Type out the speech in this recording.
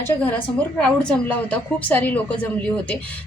घरासमोर क्राऊड जमला होता, खूप सारी लोकं जमली होते.